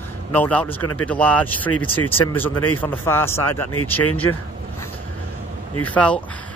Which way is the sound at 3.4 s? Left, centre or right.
Left.